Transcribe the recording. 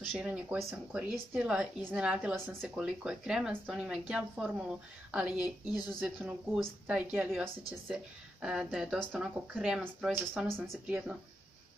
Tuširanje koje sam koristila. Iznenadila sam se koliko je kremast, on ima gel formulu, ali je izuzetno gust taj gel i osjeća se da je dosta onako kremast proizvod. Stvarno sam se prijatno